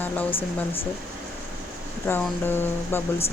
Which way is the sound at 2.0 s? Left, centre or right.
Centre.